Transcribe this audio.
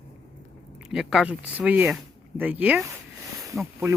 Як кажуть, своє дає. Ну,